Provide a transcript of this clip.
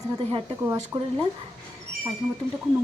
সাথে হেয়ারটাকে ওয়াশ করে নিলাম। পায়খানা বাথরুমটা খুব।